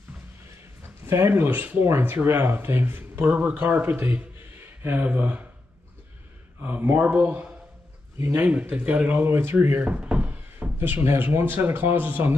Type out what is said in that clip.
Fabulous flooring throughout. They have Berber carpet, they have marble, you name it. They've got it all the way through here. This one has one set of closets on